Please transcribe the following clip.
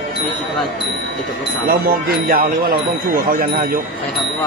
ไม่คิดว่าจะจบยกสาม เรามองเกมยาวเลยว่าเราต้องสู้กับเขายัน5 ยก ใช่ครับเพราะว่า